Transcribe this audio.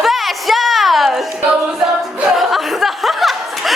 패션!